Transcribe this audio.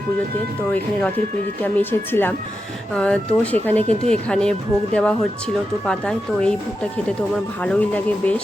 পুজোতে। তো এখানে রথের পুজো দিতে আমি এসেছিলাম। তো সেখানে কিন্তু এখানে ভোগ দেওয়া হচ্ছিল তো পাতায়। তো এই ভোগটা খেতে তো আমার ভালোই লাগে বেশ।